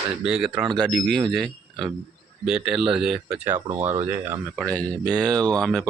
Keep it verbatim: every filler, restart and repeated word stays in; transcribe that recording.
બે કે ત્રણ ગાડી ગયું છે, બે ટેલર છે, પછી આપણો વારો છે. આમે પડે છે બે આમે.